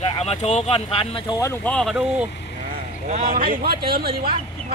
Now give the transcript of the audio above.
เอามาโชว์ก่อนคันมาโชว์ให้หลวงพ่อเขาดู มาให้หลวงพ่อเจิมหน่อยดิวะ